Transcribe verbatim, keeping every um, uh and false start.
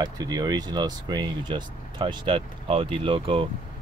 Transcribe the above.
Back to the original screen, you just touch that Audi logo.